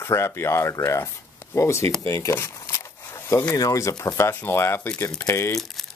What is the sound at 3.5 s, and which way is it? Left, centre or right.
Speech, left.